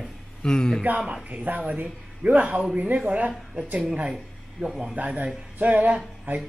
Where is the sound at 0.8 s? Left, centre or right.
Right.